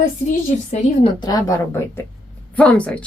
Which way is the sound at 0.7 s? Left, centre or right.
Left.